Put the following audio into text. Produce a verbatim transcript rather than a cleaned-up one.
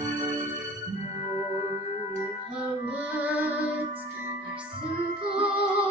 Her words are simple.